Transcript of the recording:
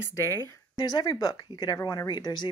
Day. There's every book you could ever want to read. There's